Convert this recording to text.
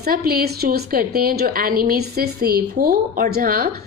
ऐसा place choose करते हैं जो एनिमीज से सेफ हो और जहाँ।